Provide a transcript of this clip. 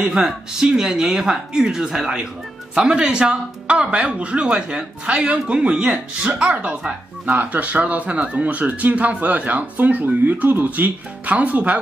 一份新年年夜饭预制菜大礼盒，咱们这一箱256块钱，财源滚滚宴12道菜。那这12道菜呢，总共是金汤佛跳墙、松鼠鱼、猪肚鸡、糖醋排。